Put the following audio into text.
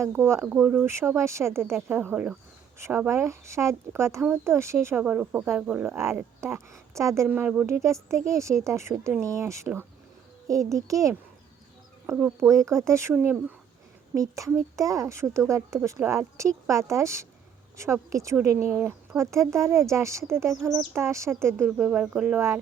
গরু সবার সাথে দেখা হলো। সবার কথা মতো সে সবার উপকার করলো। আর তা চাঁদের মার বুড়ির কাছ থেকে সে তার সুতো নিয়ে আসলো। এদিকে রূপু এ কথা শুনে মিথ্যা মিথ্যা সুতো কাটতে বসলো। আর ঠিক বাতাস সব কিছু উড়ে নিয়ে পথের ধারে যার সাথে দেখালো তার সাথে দুর্ব্যবহার করলো। আর।